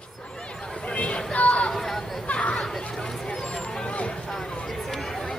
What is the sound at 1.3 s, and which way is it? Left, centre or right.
Chatter, left.